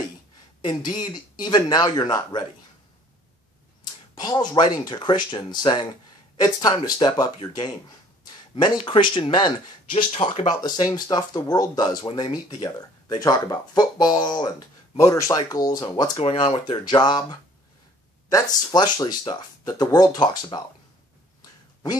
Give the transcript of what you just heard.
Indeed, even now you're not ready. Paul's writing to Christians saying, it's time to step up your game. Many Christian men just talk about the same stuff the world does when they meet together. They talk about football and motorcycles and what's going on with their job. That's fleshly stuff that the world talks about. We